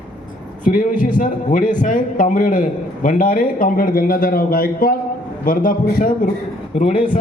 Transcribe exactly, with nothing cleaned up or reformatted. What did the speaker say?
Suryavanshi sir, Ghode Saheb, comrade Bhandare, comrade Gangadharrao Gaikwad, Bardapure Saheb, row- Rode.